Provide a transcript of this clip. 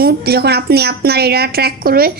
যখন আপনি আপনার এটা ট্র্যাক করবে।